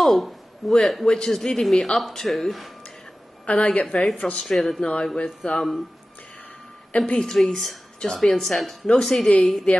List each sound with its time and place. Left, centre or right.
0.0 s speech: centre
3.4 s a woman's voice: left
4.4 s speech: centre
4.8 s a woman's voice: centre
7.0 s a woman's voice: centre
9.7 s a woman's voice: centre